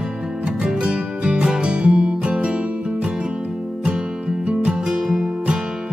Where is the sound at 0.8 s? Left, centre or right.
Right.